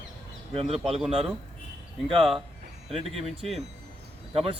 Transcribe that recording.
వీరందరూ పాల్గొన్నారు. ఇంకా అన్నిటికీ మించి కమర్షియల్.